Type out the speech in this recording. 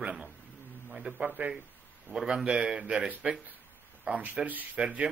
Problemă. Mai departe, vorbeam de respect, am șters, ștergem.